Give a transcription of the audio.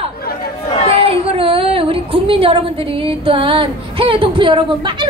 네, 이거를 우리 국민 여러분들이 또한 해외 동포 여러분 많은.